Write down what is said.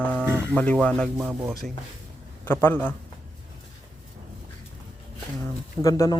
Maliwanag mga bossing. Kapal ah. Ang ganda ng